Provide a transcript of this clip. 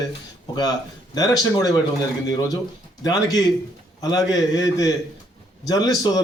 ఒక డైరెక్షన్ కూడా ఇవ్వడం జరిగింది ఈరోజు. దానికి అలాగే ఏదైతే జర్నలిస్ట్ సోదరులు.